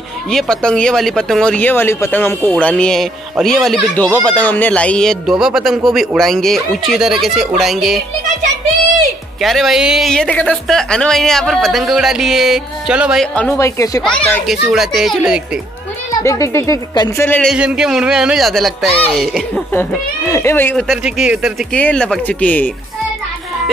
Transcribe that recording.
ये पतंग, ये वाली पतंग और ये वाली पतंग हमको उड़ानी है। और ये वाली भी धोबा पतंग हमने लाई है, धोबा पतंग को भी उड़ाएंगे, ऊंची तरीके से उड़ाएंगे। क्या रे भाई, ये देखो दोस्तों अनु भाई ने यहाँ पर पतंग को उड़ा लिए। चलो भाई अनु भाई कैसे काटता है, कैसे उड़ाते हैं, चलो देखते। देख देख देख देख, कंसोलिडेशन के मूड में अनु ज्यादा लगता है। ए भाई उतर चुकी, उतर चुकी, लपक चुकी।